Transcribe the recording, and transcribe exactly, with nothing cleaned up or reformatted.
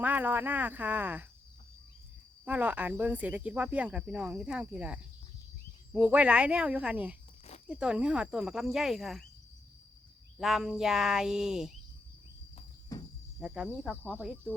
มารอหน้าค่ะ มารออ่านเบิงเศรษฐกิจว่าเพียงค่ะพี่น้องที่ทางพี่ละ ปลูกไว้หลายแนวอยู่ค่ะนี่ นี่ต้นมีหอดต้นบักลำไยค่ะ ลำไย แล้วก็มีผักหอมผักอีตู